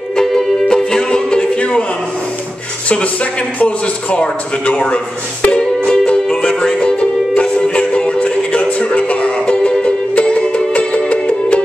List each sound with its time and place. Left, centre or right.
0.1 s music: centre
3.5 s a man's voice: left
5.9 s music: centre